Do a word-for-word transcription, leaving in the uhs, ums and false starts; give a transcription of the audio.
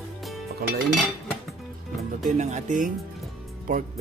Pakuluin. Lambutin ang ating pork.